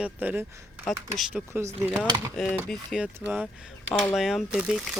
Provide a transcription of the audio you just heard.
Fiyatları 69 lira. Bir fiyatı var. Ağlayan bebek.